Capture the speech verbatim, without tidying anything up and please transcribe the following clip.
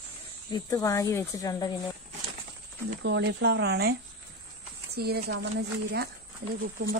വിത്ത് പാകി വെച്ചിട്ടുണ്ട്. പിന്നെ ഇത് കോളിഫ്ലവർ ആണേ. ചീര, ചുമന്ന ചീര, ഇത് കുക്കുമ്പർ.